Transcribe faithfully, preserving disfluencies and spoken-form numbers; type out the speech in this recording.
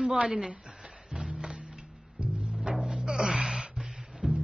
Bu halini?